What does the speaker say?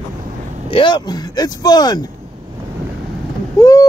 Yep, it's fun. Woo!